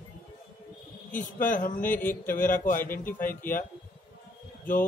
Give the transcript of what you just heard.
इस पर हमने एक टवेरा को आइडेंटिफाई किया जो